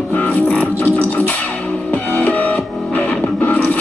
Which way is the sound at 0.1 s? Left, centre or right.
Left.